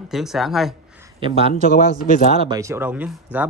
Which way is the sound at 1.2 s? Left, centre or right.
Centre.